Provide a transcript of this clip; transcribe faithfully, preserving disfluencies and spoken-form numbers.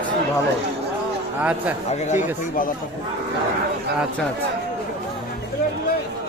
ভালো। আচ্ছা, ঠিক আছে। বাজারটা। আচ্ছা আচ্ছা।